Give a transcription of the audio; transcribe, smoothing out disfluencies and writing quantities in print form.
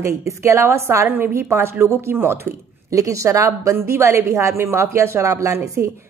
गई। इसके अलावा सारण में भी 5 लोगों की मौत हुई। लेकिन शराबबंदी वाले बिहार में माफिया शराब लाने से